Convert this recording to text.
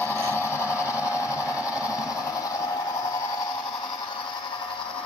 (no speech)